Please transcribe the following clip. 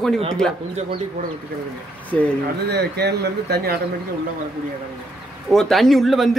கொண்டு விட்டுக்கலாம். கொஞ்சம் கொண்டு கூட விட்டுக்கிறதுங்க. சரி. அது கேன்ல இருந்து தண்ணி ஆட்டோமேட்டிக்காக உள்ள வரக்கூடிய இடங்க. ஓ, தண்ணி உள்ள வந்து.